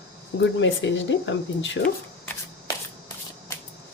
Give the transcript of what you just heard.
Good మెసేజ్ని పంపించు.